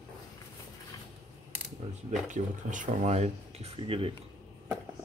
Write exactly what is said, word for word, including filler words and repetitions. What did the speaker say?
Agora esse daqui eu vou transformar ele em kefir grego.